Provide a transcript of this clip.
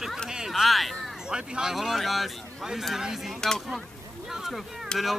Hi. Right behind Hold on, guys. Easy, easy. L, come on. Let's go. Let L.